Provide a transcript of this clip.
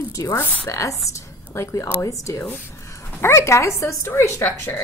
Do our best, like we always do. All right, guys, so story structure.